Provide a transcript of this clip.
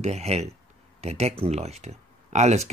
Hell der Deckenleuchte. Alles.